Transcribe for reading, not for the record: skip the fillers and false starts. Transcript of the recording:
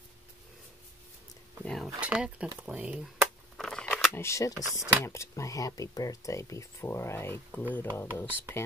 Now, technically, I should have stamped my happy birthday before I glued all those